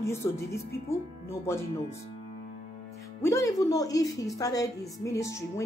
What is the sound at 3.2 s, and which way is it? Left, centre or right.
A woman's voice, centre.